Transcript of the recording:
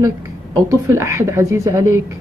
لك أو طفل أحد عزيز عليك.